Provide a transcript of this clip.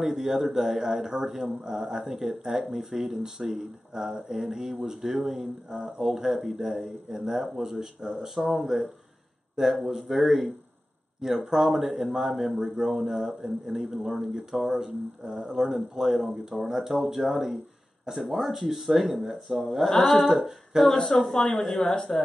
The other day, I had heard him, I think at Acme Feed and Seed, and he was doing Old Happy Day, and that was a song that was very, prominent in my memory growing up and even learning guitars and learning to play it on guitar. And I told Johnny, I said, why aren't you singing that song? That was so funny when you asked that.